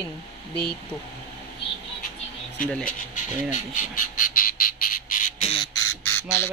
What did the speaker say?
Day 2. Sandali. Kunin natin siya. Ayan na. Lumalabas.